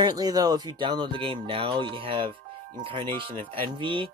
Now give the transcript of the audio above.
Currently though, if you download the game now, you have Incarnation of Envy.